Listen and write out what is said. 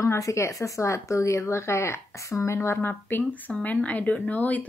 Ngasih kayak sesuatu gitu, kayak semen warna pink, semen, I don't know itu.